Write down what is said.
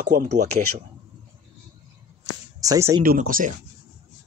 Kuwa mtu wa kesho. Sahii ndio umekosea.